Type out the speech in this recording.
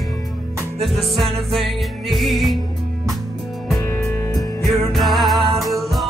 If there's anything you need, you're not alone.